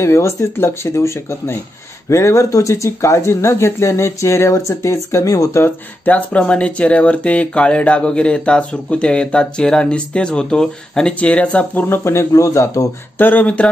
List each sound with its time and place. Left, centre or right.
0.0 s speech: left
6.0 s speech: left
12.0 s speech: left
12.3 s speech: left
13.2 s speech: left